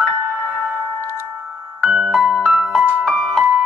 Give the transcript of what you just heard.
(no speech)